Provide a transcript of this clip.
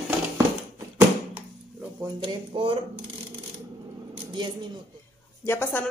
Lo pondré por 10 minutos. Ya pasaron.